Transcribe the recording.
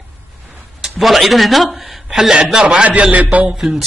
Voilà، إذا هنا بحال عندنا أربعة ديال les temps في.